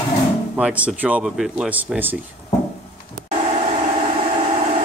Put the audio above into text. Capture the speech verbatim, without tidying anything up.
Makes the job a bit less messy.